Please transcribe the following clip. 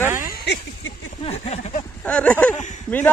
अरे मीना।